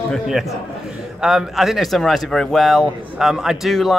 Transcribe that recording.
Yes. I think they've summarised it very well. I do